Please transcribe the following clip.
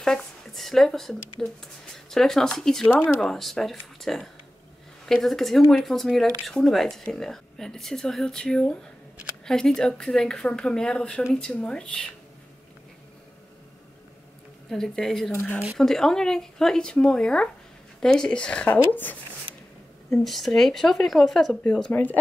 Perfect. Het is leuk als het zou leuk zijn als hij iets langer was bij de voeten. Ik weet dat ik het heel moeilijk vond om hier leuke schoenen bij te vinden. Ja, dit zit wel heel chill. Hij is niet ook te denken voor een première of zo, niet too much. Dat ik deze dan hou. Ik vond die andere denk ik wel iets mooier. Deze is goud. Een streep. Zo vind ik hem wel vet op beeld. Maar in het